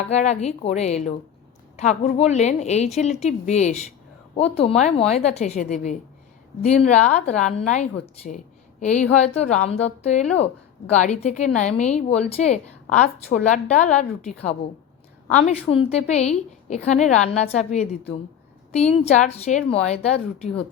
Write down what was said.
রাগারাগি করে এলো। ঠাকুর বললেন, এই ছেলেটি বেশ, ও তোমায় ময়দা ঠেসে দেবে। দিনরাত রান্নাই হচ্ছে। এই হয়তো রামদত্ত এলো, গাড়ি থেকে নেমেই বলছে আজ ছোলার ডাল আর রুটি খাবো। আমি শুনতে পেয়েই এখানে রান্না চাপিয়ে দিতুম। 3-4 সের ময়দার রুটি হতো।